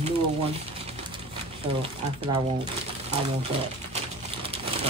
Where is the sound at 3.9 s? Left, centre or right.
Centre.